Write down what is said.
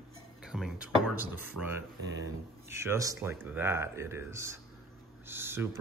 Coming towards the front, and just like that, it is super.